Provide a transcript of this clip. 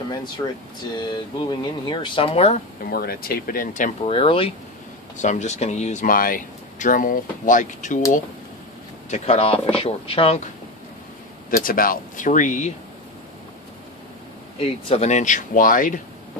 Commensurate gluing in here somewhere, and we're going to tape it in temporarily. So I'm just going to use my Dremel-like tool to cut off a short chunk that's about 3/8 of an inch wide.